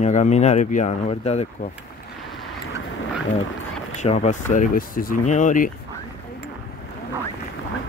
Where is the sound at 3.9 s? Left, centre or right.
Left.